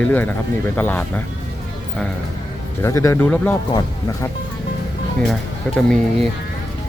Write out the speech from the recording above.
เรื่อยๆนะครับ นี่เป็นตลาดนะ เดี๋ยวเราจะเดินดูรอบๆก่อนนะครับ นี่นะก็จะมี